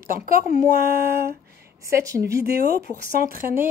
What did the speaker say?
Encore moi. C'est une vidéo pour s'entraîner.